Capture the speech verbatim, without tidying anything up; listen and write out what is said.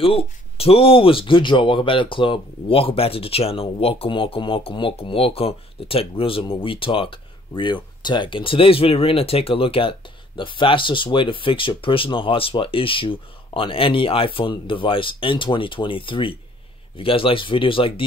Two, two was good, y'all. Welcome back to the club. Welcome back to the channel. Welcome, welcome, welcome, welcome, welcome to Tech Realism, where we talk real tech. In today's video, we're gonna take a look at the fastest way to fix your personal hotspot issue on any iPhone device in twenty twenty-three. If you guys like videos like these,